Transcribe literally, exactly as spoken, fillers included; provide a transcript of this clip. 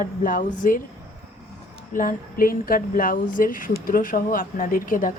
ব্লাউজের প্লেন কাট ব্লাউজের সূত্রসহ আপনাদেরকে দেখা।